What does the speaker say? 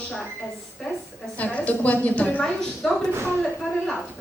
Estes, Tak, dokładnie tak. który ma już dobrych parę lat.